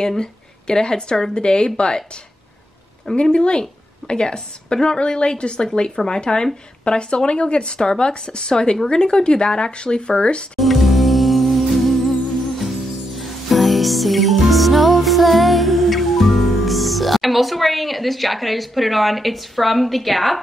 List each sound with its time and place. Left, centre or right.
0.2 s a woman's voice: left
3.2 s a woman's voice: left
10.6 s music: centre